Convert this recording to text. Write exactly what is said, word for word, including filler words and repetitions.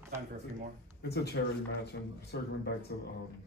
Time for a few more. It's a charity match, and circling back to um,